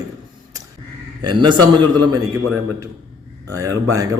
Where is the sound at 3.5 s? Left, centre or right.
Centre.